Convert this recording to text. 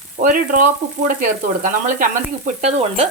ഒരു ഡ്രോപ്പ് ഉപ്പ് കൂടെ ചേർത്ത് കൊടുക്കാം. നമ്മൾ ചമ്മന്തിക്ക് ഉപ്പ് ഇട്ടത് കൊണ്ട്.